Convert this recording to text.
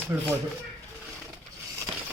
ಬಿಡ್ಬೋದು.